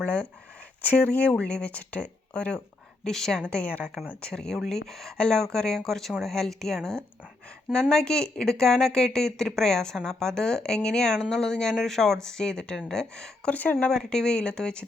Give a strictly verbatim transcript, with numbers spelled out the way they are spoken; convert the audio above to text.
നമ്മൾ ചെറിയ ഉള്ളി വെച്ചിട്ട് ഒരു ഡിഷാണ് തയ്യാറാക്കുന്നത്. ചെറിയ ഉള്ളി എല്ലാവർക്കും അറിയാം, കുറച്ചും കൂടെ ഹെൽത്തിയാണ്. നന്നാക്കി എടുക്കാനൊക്കെ ആയിട്ട് ഇത്തിരി പ്രയാസമാണ്. അപ്പോൾ അത് എങ്ങനെയാണെന്നുള്ളത് ഞാനൊരു ഷോർട്സ് ചെയ്തിട്ടുണ്ട്. കുറച്ച് എണ്ണ പുരട്ടി വെയിലത്ത് വെച്ച്.